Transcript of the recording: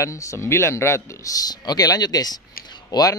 900. Oke, lanjut guys. Warna.